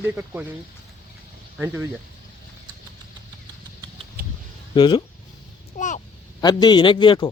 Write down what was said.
બે કટકો જોઈએ. અહીં જોઈ જા, જોજો. આપ દે, નાખ દે હેઠો.